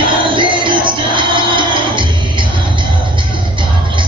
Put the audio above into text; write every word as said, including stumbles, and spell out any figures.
Little star.